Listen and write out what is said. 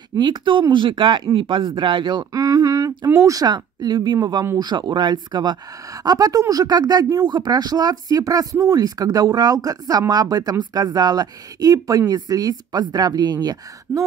Никто мужика не поздравил. Угу. Муша, любимого мужа уральского. А потом уже, когда днюха прошла, все проснулись, когда Уралка сама об этом сказала. И понеслись поздравления. Но